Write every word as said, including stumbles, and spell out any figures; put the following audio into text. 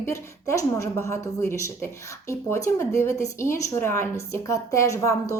Теж може багато вирішити. І потім ви дивитесь іншу реальність, яка теж вам до.